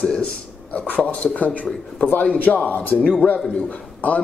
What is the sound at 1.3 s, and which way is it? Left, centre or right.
Speech, left.